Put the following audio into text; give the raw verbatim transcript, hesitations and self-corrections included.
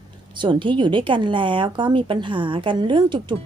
ส่วนที่อยู่ด้วยกันแล้วก็มีปัญหากันเรื่องจุก